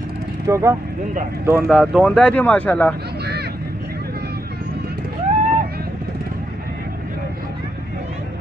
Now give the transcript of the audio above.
चौका दोंदा दोंदा है जी माशाल्लाह।